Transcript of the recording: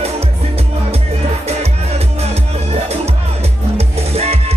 Quero ver se tu aguenta a pegada do ladrão.